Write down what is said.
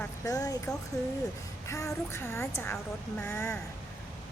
ๆเลยก็คือ ถ้าลูกค้าจะเอารถมา